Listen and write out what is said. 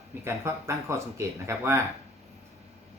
มีการตั้งข้อสังเกตนะครับว่า